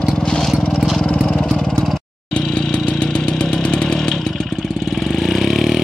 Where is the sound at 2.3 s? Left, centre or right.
Centre.